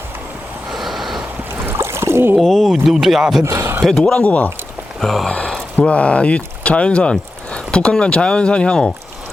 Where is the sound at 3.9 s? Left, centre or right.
Centre.